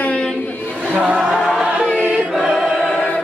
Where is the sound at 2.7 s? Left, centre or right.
Left.